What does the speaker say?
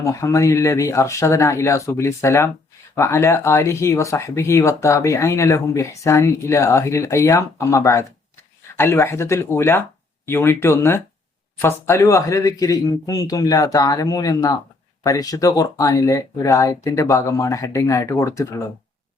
മുഹമ്മദിൻ അല്ലദീ അർഷദന ഇലാ സുബുലിസ്സലാം വഅലാ ആലിഹി വസഹ്ബിഹി വത്താബിഈന ലഹും ബിഇഹ്സാനിൻ ഇലാ ആഖിരിൽ അയ്യാം. അമ്മാ ബഅദ്. അൽ വഹദത്തുൽ ഊല, യൂണിറ്റ് 1, ഫസ്അലു അഹ്ല ദിക്രി ഇൻ കുൻതും ലാ തഅലമൂൻ എന്ന പരിശുദ്ധ ഖുർആനിലെ ഒരു ആയത്തിന്റെ ഭാഗമാണ് ഹെഡിംഗ് ആയിട്ട് കൊടുത്തിട്ടുള്ളത്.